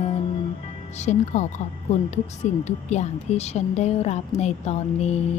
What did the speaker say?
น ฉันขอขอบคุณทุกสิ่งทุกอย่างที่ฉันได้รับในตอนนี้